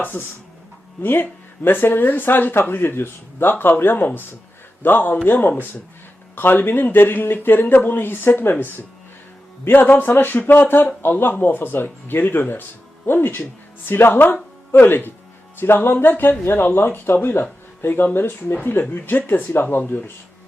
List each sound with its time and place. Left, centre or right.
1.0 s speech: left